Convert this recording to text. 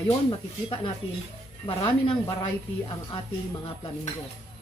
Ngayon, makikita natin marami ng variety ang ating mga flamingo.